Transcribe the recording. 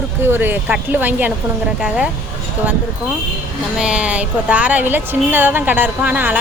ஊருக்கு ஒரு கட்டில் வாங்கி அனுப்பணுங்கிறக்காக இப்போ வந்திருக்கோம். நம்ம இப்போ தாராவியில் சின்னதாக தான் கடை இருக்கும், ஆனால்.